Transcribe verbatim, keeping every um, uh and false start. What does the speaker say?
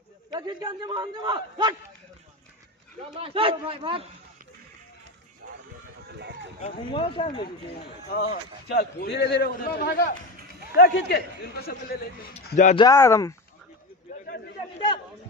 चल खींच के अंदर अंदर हट। चल धीरे धीरे उधर भागा। चल खींच के इनको सब ले ले। जा जा एकदम।